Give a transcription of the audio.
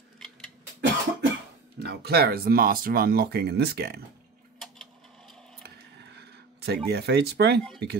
Now Claire is the master of unlocking in this game. Take the F8 spray, because